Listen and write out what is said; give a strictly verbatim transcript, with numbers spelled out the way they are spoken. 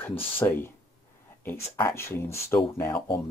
Can see it's actually installed now on.